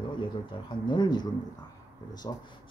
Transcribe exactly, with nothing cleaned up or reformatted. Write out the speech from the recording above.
여덟 달 한 년을 이룹니다. 그래서.